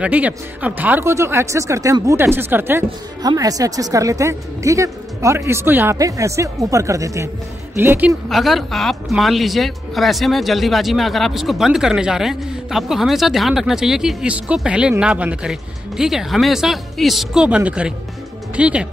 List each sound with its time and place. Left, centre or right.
0.0 s speech: centre
1.0 s speech: right
2.0 s speech: right
3.2 s speech: right
5.9 s speech: right
7.7 s speech: right
8.3 s speech: centre